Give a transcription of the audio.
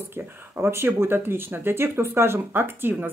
Вообще будет отлично. Для тех, кто, скажем, активно